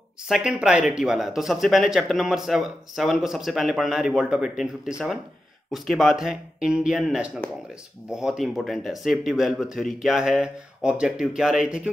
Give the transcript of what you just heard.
Second priority वाला है, तो सबसे पहले चैप्टर नंबर 7 को सबसे पहले पढ़ना है, रिवॉल्ट ऑफ 1857। उसके बाद है इंडियन नेशनल कांग्रेस, बहुत ही इंपॉर्टेंट है। Safety valve theory क्या है, ऑब्जेक्टिव क्या रहे थे, क्योंकि।